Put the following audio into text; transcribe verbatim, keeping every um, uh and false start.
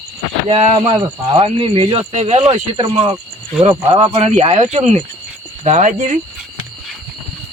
ત્યાં અમારે ભાવાન મેલ્યો છે વહેલો ક્ષેત્રમાં ઢોરો ભાવા પણ હજી આવ્યો છે ને ગાવા જેવી.